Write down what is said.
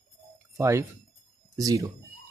5 0।